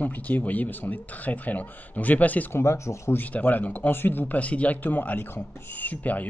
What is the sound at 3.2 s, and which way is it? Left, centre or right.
Speech, left.